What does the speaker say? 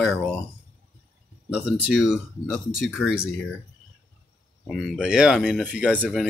Firewall. Nothing too crazy here. But yeah, I mean, if you guys have any